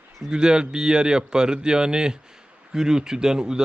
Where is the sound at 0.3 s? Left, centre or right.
Right.